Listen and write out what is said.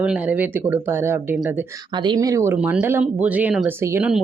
நிறைவேற்றி கொடுப்பாரு அப்படின்றது. அதேமாரி ஒரு மண்டலம் பூஜையை நம்ம செய்யணும்னு.